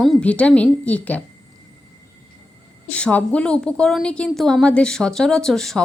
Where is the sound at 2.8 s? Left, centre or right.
Centre.